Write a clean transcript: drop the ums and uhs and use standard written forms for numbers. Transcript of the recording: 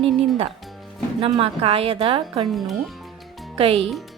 ಕಣ್ಣಿನಿಂದ. ನಮ್ಮ ಕಾಯದ ಕಣ್ಣು, ಕೈ.